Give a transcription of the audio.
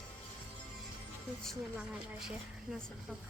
Nic nie ma na razie na zakupach.